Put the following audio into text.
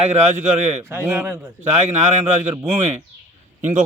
రాజు గారి సాగి నారాయణరాజు గారి భూమి ఇంకొక.